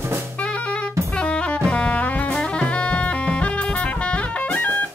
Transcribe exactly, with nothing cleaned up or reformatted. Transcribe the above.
(no speech)